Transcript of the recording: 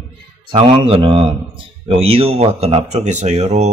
상완근은 요 이두박근 앞쪽에서 요렇게.